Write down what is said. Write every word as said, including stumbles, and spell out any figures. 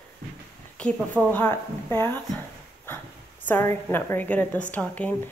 Keep a full hot bath. Sorry, not very good at this talking.